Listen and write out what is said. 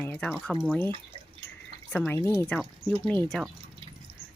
เจ้า ขโมยสมัยนี้เจ้า ยุคนี้เจ้า